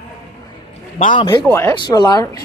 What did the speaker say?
Mom, here go an extra large.